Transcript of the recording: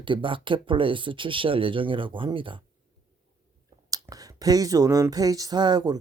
Marketplace 출시할 예정이라고 합니다. Phase 5는 phase 4하고.